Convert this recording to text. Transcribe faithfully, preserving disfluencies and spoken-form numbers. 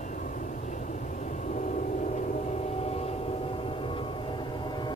(no speech)